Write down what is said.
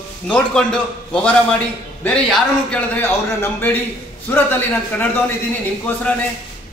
ನೋಡಿಕೊಂಡು ವ್ಯವಹಾರ ಮಾಡಿ. ಬೇರೆ ಯಾರನ್ನು ಕೇಳಿದ್ರೆ ಅವ್ರನ್ನ ನಂಬೇಡಿ. ಸೂರತಲ್ಲಿ ನಾನು ಕನ್ನಡದವನಿದ್ದೀನಿ, ನಿಮ್ಗೋಸ್ಕರನೇ.